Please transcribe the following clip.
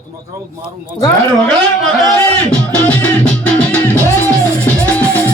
ન કરાવું તો મારું નામ. વગાડ, વગાડ, માતાજી.